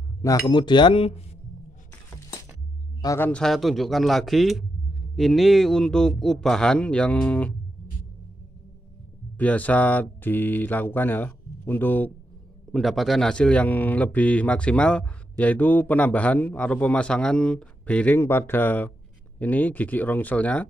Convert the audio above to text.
Nah, kemudian akan saya tunjukkan lagi ini untuk ubahan yang biasa dilakukan ya untuk mendapatkan hasil yang lebih maksimal, yaitu penambahan atau pemasangan bearing pada ini gigi rongselnya.